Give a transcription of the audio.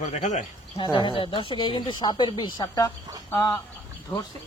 দেখা যায়? হ্যাঁ, দেখা যায়। দর্শক, এই কিন্তু সাপের বিষ, সাপটা ধরছে।